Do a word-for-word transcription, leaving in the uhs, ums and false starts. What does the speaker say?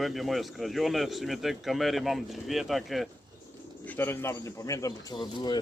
Gołębie moje skradzione. W sumie te kamery mam dwie takie. Już teraz nawet nie pamiętam, bo trzeba było.